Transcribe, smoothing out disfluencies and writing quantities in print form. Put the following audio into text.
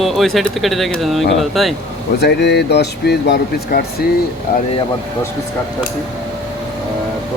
ওই সাইডে তো কেটে রেখেছেন ওইগুলো, তাই? ওই সাইডে 10 পিস 12 পিস কাটছি, আর এই আবার 10 পিস কাটতেছি। তো।